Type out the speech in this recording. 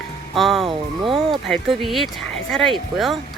뭐 발톱이 잘 살아 있고요.